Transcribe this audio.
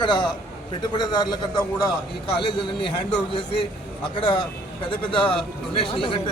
ఇక్కడ పెట్టుబడిదారులకంతా కూడా ఈ కాలేజీలన్నీ హ్యాండ్ ఓవర్ చేసి అక్కడ పెద్ద పెద్ద డొనేషన్లు కట్టే.